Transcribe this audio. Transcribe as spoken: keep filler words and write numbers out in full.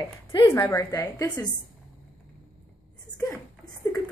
Today is my birthday. This is, this is good. This is the good.